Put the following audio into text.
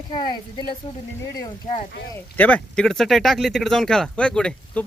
खेळायचं दिलं सोडून नीड येऊन खेळाते. ते बाय, तिकडे चटई टाकली, तिकडे जाऊन खेळा. होय गुडे तू.